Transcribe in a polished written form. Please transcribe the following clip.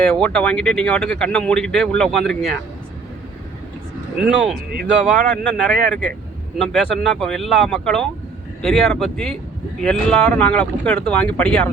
ஓட்டை வாங்கிட்டு நீங்கள் வாட்டுக்கு கண்ணை மூடிக்கிட்டு உள்ளே உட்காந்துருக்கீங்க. இன்னும் இதை வாட இன்னும் நிறையா இருக்குது. இன்னும் பேசணும்னா இப்போ எல்லா மக்களும் பெரியாரை பற்றி எல்லாரும் நாங்கள புக்கை எடுத்து வாங்கி படிக்க ஆரம்பிச்சோம்.